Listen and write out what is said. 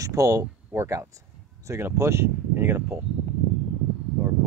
Pull workouts. So you're going to push and you're going to pull. Or push.